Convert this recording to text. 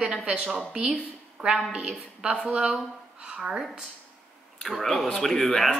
Beneficial. Beef, ground beef, buffalo, heart. Gross. What are you asking?